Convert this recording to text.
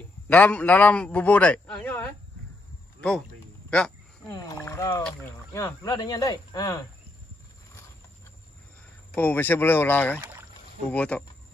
Dalam bubu dai. Ah, nya eh. Tu. Ya. Dah. Ya, mula dah nyan dai. Ah. Po bisa boleh ular kan. Bubu tu.